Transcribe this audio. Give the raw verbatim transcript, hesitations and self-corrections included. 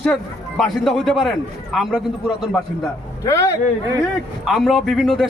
বাসিন্দা হইতে পারেন, আমরা কিন্তু পুরাতন বাসিন্দা। আমরাও বিভিন্ন দেশ।